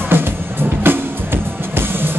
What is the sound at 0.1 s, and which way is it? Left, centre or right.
Music, right.